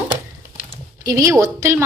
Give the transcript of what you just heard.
ఇవి ఒత్తులు.